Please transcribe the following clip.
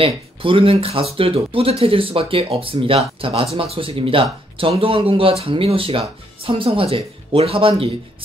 부르는 가수들도 뿌듯해질 수밖에 없습니다. 자, 마지막 소식입니다. 정동원 군과 장민호 씨가 삼성화재 올 하반기